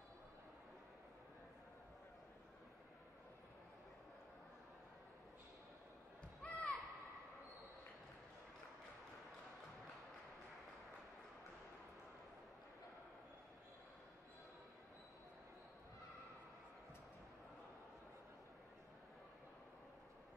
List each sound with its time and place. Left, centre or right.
6.4 s basketball bounce: centre